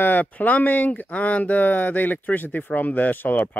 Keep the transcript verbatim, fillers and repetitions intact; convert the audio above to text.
Uh, plumbing and uh, the electricity from the solar panel.